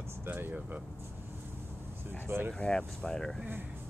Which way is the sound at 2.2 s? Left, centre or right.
Right.